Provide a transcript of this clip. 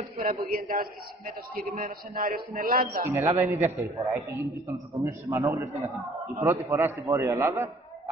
Πρώτη φορά που γίνεται άσκηση με το συγκεκριμένο σενάριο στην Ελλάδα. Στην Ελλάδα είναι η δεύτερη φορά. Έχει γίνει και στο νοσοκομείο Σισμανόγλειο στην Αθήνα. Η πρώτη φορά στην Βόρεια Ελλάδα.